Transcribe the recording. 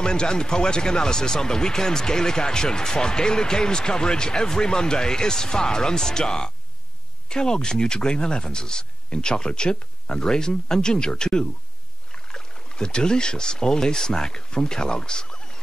And poetic analysis on the weekend's Gaelic action. For Gaelic Games coverage every Monday is Far and Star. Kellogg's Nutri-Grain 11s in chocolate chip and raisin and ginger too. The delicious all-day snack from Kellogg's.